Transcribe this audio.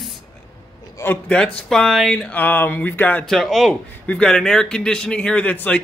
Oh, that's fine. We've got an air conditioning here that's like